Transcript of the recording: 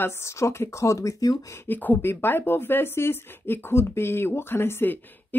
Has struck a chord with you. It could be Bible verses, it could be, what can I say? It